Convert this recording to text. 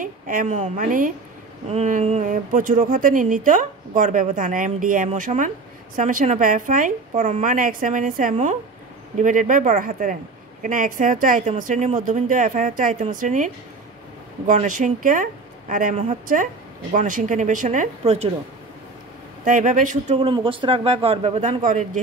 এমও মানে প্রচুরক হতে নির্ণীত গড় ব্যবধান, MDMO সমান summation of FI পরম মান XI minus MO divided by বড় হাতের এন। এখানে XI হচ্ছে আয়তম শ্রেণীর মধ্যবিন্দু, FI হচ্ছে আয়তম শ্রেণীর গণসংখ্যা, আর এমও হচ্ছে গণসংখ্যা নিবেশনের প্রচুরক। তাই এভাবে সূত্রগুলো মুখস্থ রাখবা। গড় ব্যবধান গড়ের।